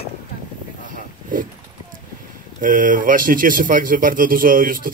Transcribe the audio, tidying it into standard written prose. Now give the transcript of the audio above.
Aha. Właśnie cieszy fakt, że bardzo dużo już tutaj.